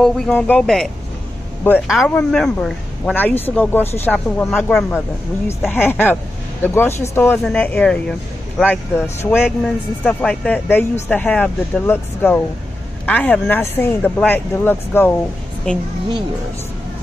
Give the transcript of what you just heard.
We gonna go back. But I remember when I used to go grocery shopping with my grandmother, we used to have the grocery stores in that area, like the Schwegmans and stuff like that. They used to have the Deluxe Gold. I have not seen the black Deluxe Gold in years.